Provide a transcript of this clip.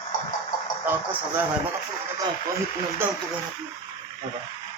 कसा झालाय बघा, तुम्हाला दाखवतो, इथूनच धावतो घरात बघा.